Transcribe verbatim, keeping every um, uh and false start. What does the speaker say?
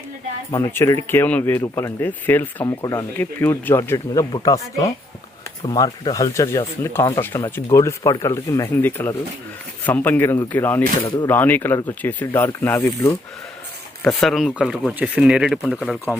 మనం ఇచ్చే రేటు కేవలం వెయ్యి రూపాయలండి. సేల్స్కి అమ్ముకోవడానికి ప్యూర్ జార్జెట్ మీద బుటాస్తో ఇప్పుడు మార్కెట్ హల్చల్ చేస్తుంది. Contrast match, gold spot కలర్కి మెహందీ కలరు, సంపంగి రంగుకి రాణి కలరు, రాణి కలర్కి వచ్చేసి dark navy blue, పెసర రంగు కలర్కి వచ్చేసి నేరేడు పండు కలర్. కాంబినేషన్.